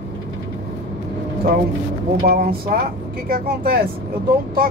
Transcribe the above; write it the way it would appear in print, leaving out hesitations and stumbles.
Então, vou balançar. O que que acontece? Eu dou um toque.